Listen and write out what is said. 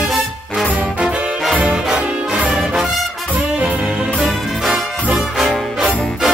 (no speech)